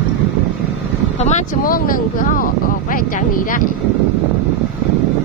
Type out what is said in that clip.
ປະມານຊົ່ວໂມງໜຶ່ງເພື່ອເຮົາອອກໄປຈາກນີ້ໄດ້.